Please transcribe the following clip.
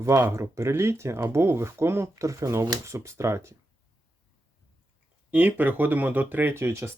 В агроперліті або у легкому торфяному субстраті. І переходимо до третьої частини.